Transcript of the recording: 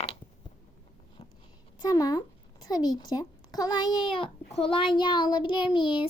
Tamam. Tabii ki. Kolonya alabilir miyiz?